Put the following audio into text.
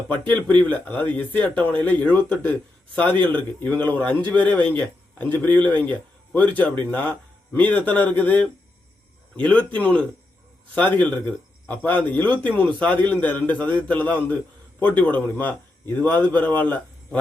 பட்டியல் பிரிவில், அதாவது எஸ்சி அட்டவணையில் 78 சாதிகள் இருக்குது. இவங்களை ஒரு 5 பேரே வைங்க, 5 பிரிவில் வைங்க, போயிருச்சு அப்படின்னா மீது எத்தனை இருக்குது? 73 சாதிகள் இருக்குது. அப்போ அந்த 73 சாதிகள் இந்த 2% தான் வந்து போட்டி போட முடியுமா? இதுவாது பரவாயில்ல.